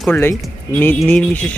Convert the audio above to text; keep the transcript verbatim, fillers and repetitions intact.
করলেই নির্বিশেষে।